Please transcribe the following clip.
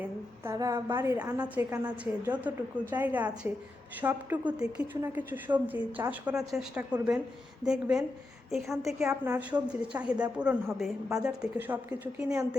তারা বাড়ির আনাচে কানাচে যতটুকু জায়গা আছে সবটুকুতে কিছু না কিছু সবজি চাষ করার চেষ্টা করবেন। দেখবেন এখান থেকে আপনার সবজির চাহিদা পূরণ হবে, বাজার থেকে সব কিছু কিনে আনতে।